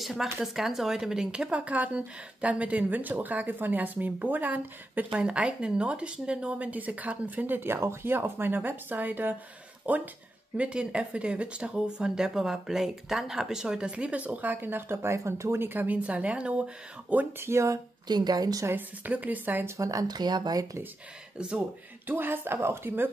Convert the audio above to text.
Ich mache das Ganze heute mit den Kipperkarten, dann mit den Wünsche-Orakel von Jasmin Boland, mit meinen eigenen nordischen Lenormand. Diese Karten findet ihr auch hier auf meiner Webseite und mit den Everyday Witch Tarot von Deborah Blake. Dann habe ich heute das Liebesorakel noch dabei von Toni Kamin Salerno und hier den geilen Scheiß des Glücklichseins von Andrea Weidlich. So, du hast aber auch die Möglichkeit,